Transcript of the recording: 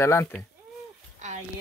Adelante. Ahí.